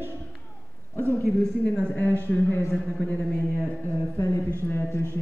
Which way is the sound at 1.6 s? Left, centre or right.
Centre.